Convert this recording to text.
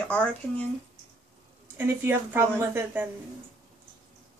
Our opinion. And if you have a problem with it, then.